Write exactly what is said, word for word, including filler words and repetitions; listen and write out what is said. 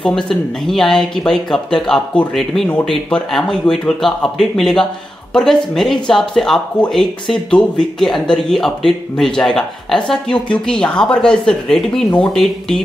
Information नहीं आया है कि भाई कब तक आपको Redmi Note eight पर M I U I twelve का अपडेट मिलेगा, पर गाइस मेरे हिसाब से आपको एक से दो वीक के अंदर ये अपडेट मिल जाएगा। ऐसा क्यों? क्योंकि यहाँ पर guys Redmi Note eight T।